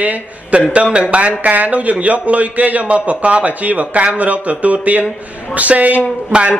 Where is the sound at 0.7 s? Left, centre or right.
Right.